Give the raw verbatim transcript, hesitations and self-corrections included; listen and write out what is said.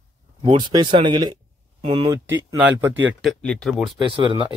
Boot space ആണെങ്കിൽ മുന്നൂറ്റി നാൽപ്പത്തി എട്ട് litre boot space വരുന്ന.